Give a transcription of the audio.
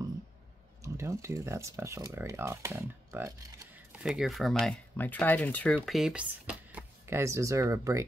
I don't do that special very often, but figure for my tried and true peeps, guys deserve a break.